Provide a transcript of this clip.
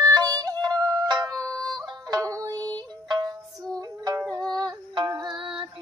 の思い育。